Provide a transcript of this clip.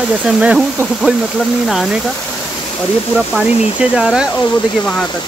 जैसे मैं हूँ तो कोई मतलब नहीं नहाने का। और ये पूरा पानी नीचे जा रहा है और वो देखिए वहाँ तक।